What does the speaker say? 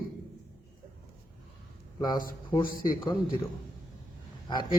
Plus four c equal zero. R.